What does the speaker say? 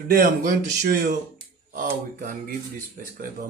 Today I'm going to show you how we can give this prescriber.